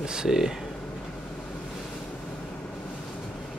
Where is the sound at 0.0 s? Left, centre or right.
Centre.